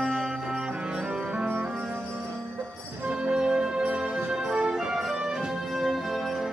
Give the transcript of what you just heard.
(no speech)